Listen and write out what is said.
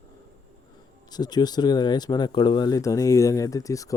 So చూస్తారు కదా guys, మన కొడవలితోని ఈ విధంగా అయితే తీసుకోవాలి.